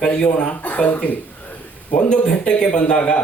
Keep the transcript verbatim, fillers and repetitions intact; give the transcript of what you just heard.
ಕಲಿಯೋಣ, ಕಲ್ತೀವಿ. ಒಂದು ಘಟ್ಟಕ್ಕೆ ಬಂದಾಗ.